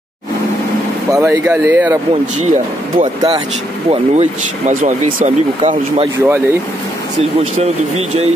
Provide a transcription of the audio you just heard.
Fala aí, galera, bom dia, boa tarde, boa noite. Mais uma vez seu amigo Carlos Magioli aí. Vocês gostando do vídeo aí?